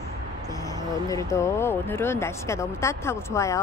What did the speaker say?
네, 오늘은 날씨가 너무 따뜻하고 좋아요.